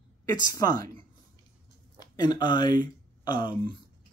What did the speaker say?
It's fine. And I